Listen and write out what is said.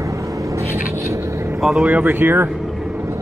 All the way over here.